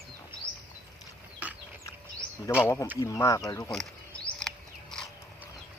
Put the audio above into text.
ผมจะบอกว่าผมอิ่มมากเลยทุกคน